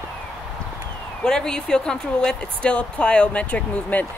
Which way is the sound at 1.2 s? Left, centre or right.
Centre.